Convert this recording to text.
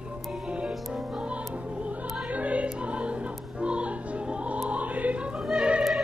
Feet, could I return, a joy complete.